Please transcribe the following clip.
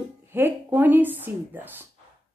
reconhecidas.